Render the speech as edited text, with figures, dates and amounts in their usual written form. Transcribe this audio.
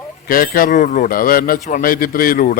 KK റോഡിലൂടെ, അത് NH 183-യിലൂടെ.